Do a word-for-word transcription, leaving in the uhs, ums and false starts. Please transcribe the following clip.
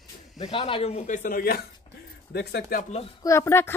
देखा ना आगे मुंह कैसन हो गया, देख सकते हैं आप लोग। कोई अपना।